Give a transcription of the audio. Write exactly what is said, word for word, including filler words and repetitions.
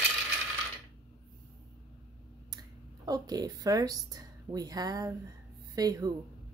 Okay, first we have Fehu.